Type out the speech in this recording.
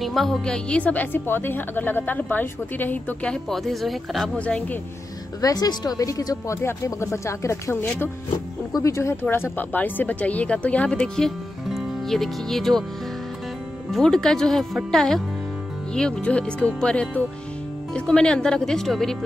नीमा हो गया, ये सब ऐसे पौधे हैं, अगर लगातार बारिश होती रही तो क्या है पौधे जो है खराब हो जाएंगे। वैसे स्ट्रॉबेरी के जो पौधे आपने अगर बचा के रखे होंगे तो उनको भी जो है थोड़ा सा बारिश से बचाइएगा। तो यहाँ पे देखिए, ये देखिए, ये जो वुड का जो है फट्टा है ये जो है इसके ऊपर है, तो इसको मैंने अंदर रख दिया स्ट्रॉबेरी।